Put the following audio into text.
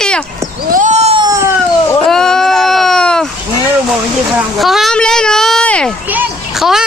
เออ มึงไม่รู้มองยี่พลัง เขาห้ามเล่นเลยเขาห้าม